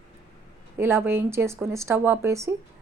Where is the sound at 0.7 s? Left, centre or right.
Centre.